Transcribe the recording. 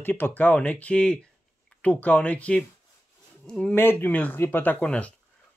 Tipa kao neki, tu kao neki medium ili tipa tako nešto.